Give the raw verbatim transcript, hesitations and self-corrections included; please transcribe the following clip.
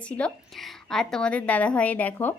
আর তোমাদের দাদাভাই দেখো।